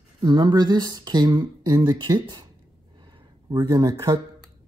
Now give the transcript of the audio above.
Remember, this came in the kit. We're gonna cut.